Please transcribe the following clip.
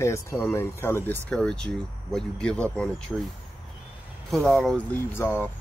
Pests come and kind of discourage you where you give up on the tree. Pull all those leaves off.